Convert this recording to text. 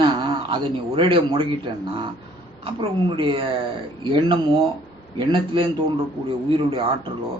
அதை நீ ஒரேடியாக முடக்கிட்டேன்னா அப்புறம் உன்னுடைய எண்ணமோ எண்ணத்துலேருந்து தோன்றக்கூடிய உயிருடைய ஆற்றலோ.